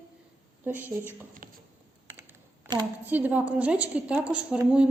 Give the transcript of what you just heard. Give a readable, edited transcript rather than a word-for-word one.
Дощечку. Так, ці два кружечки також формуємо.